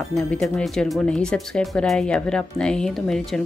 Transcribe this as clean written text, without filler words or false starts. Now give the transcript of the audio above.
आपने अभी तक मेरे चैनल को नहीं सब्सक्राइब करा है या फिर आप नए हैं तो मेरे चैनल।